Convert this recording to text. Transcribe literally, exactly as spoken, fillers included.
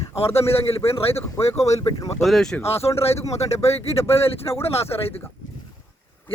ఆ వరద మీద వెళ్ళిపోయిన రైతుకు పోయకో వదిలిపెట్టిండు మొత్తం. వదిలేసిండ్రు. ఆ అటువంటి రైతుకు మొత్తం డెబ్బైకి డెబ్బై వేలు ఇచ్చినా కూడా లాసే రైతుగా.